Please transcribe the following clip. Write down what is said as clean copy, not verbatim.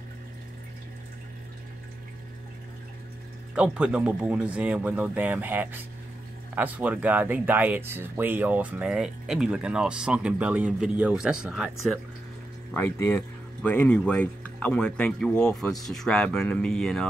Don't put no Mbunas in with no damn haps. I swear to God, they diets is way off, man. They be looking all sunken belly in videos. That's a hot tip right there. But anyway, I want to thank you all for subscribing to me and